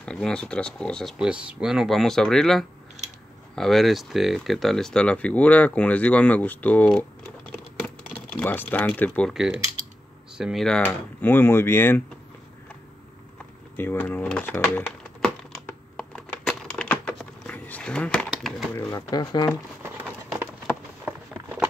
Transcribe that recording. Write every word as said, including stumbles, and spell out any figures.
Algunas otras cosas. Pues bueno, vamos a abrirla. A ver este qué tal está la figura. Como les digo, a mí me gustó bastante porque se mira muy muy bien. Y bueno, vamos a ver. Ahí está, ya abrió la caja.